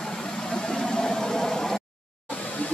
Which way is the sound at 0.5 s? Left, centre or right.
Centre.